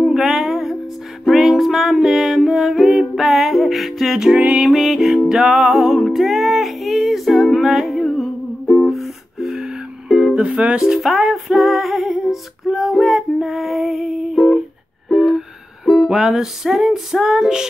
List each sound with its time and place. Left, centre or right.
0.1 s music: centre
4.3 s music: centre
4.6 s music: centre
10.3 s music: right
10.9 s music: centre